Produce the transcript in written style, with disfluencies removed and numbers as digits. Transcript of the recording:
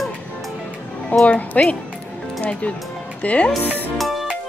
Or wait, can I do this?